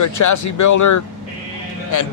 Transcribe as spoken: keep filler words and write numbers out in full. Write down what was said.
A chassis builder and